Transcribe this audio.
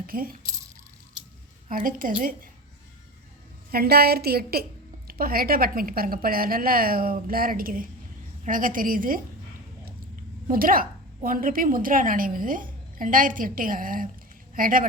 Okay, அடுத்தது 2008. இப்போ Hyderabad mint பாருங்கள். இப்போ நல்லா பிளர் அடிக்குது, அழகாக தெரியுது. முத்ரா 1 ருபி முத்ரா நாணயம் இது. 2008 ஹைதராபாத்.